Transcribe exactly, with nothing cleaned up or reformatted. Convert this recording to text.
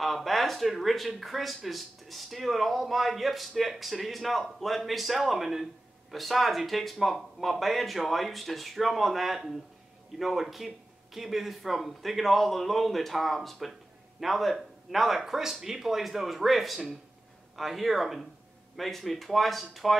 Uh, bastard Richard Crisp is stealing all my yip sticks, and he's not letting me sell them. And, and besides, he takes my, my banjo. I used to strum on that, and you know, it'd keep keep me from thinking of all the lonely times. But now that now that Crisp, he plays those riffs, and I hear them, and makes me twice twice.